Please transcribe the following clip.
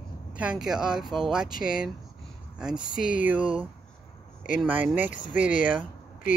Thank you all for watching, and see you in my next video.